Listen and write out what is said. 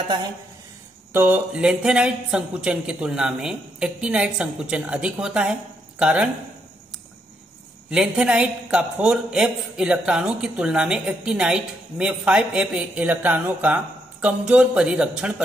है। तो लेंथेनाइड संकुचन की तुलना में एक्टिनाइड संकुचन अधिक होता है। कारण, लेंथेनाइड का 4f इलेक्ट्रॉनों की तुलना में एक्टिनाइड में 5f इलेक्ट्रॉनों का कमजोर परिरक्षण।